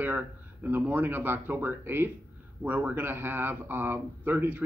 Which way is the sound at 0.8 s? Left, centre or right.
Right.